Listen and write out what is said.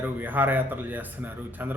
విహారయాత్రలు చేస్తున్నారు.